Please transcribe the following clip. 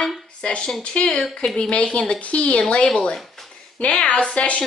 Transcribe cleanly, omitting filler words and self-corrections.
Session 2 could be making the key and labeling. Now, session